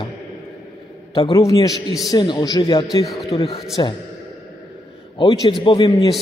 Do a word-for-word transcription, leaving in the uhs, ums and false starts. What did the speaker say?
Tak również i Syn ożywia tych, których chce. Ojciec bowiem nie